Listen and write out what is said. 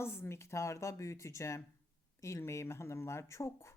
Az miktarda büyüteceğim ilmeğimi hanımlar. Çok.